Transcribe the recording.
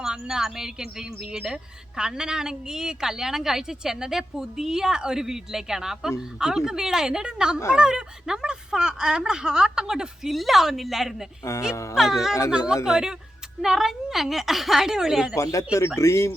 വന്ന് American dream വീട്. കണ്ണനാണെങ്കിൽ കല്യാണം കഴിച്ച് ചെന്നതേ പുതിയ ഒരു വീട്ടിലേക്കാണ്. അപ്പൊ അവൾക്ക് വീടായി. എന്നിട്ട് നമ്മുടെ ഹാർട്ട് അങ്ങോട്ട് ഫില്ലാവുന്നില്ലായിരുന്നു. ഇപ്പാണ് നമുക്കൊരു നിറഞ്ഞങ്ങ് അടിപൊളിയാണ്. പണ്ടത്തെ ഒരു ഡ്രീം.